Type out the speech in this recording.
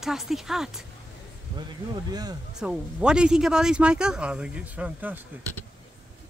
Fantastic hat. Very good, yeah. So what do you think about this, Michael? I think it's fantastic.